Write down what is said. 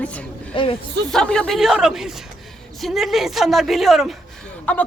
Evet. Susamıyor biliyorum. Sinirli insanlar biliyorum. Ama